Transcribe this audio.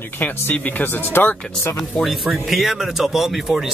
You can't see because it's dark. It's 7:43 p.m. and it's a balmy 40.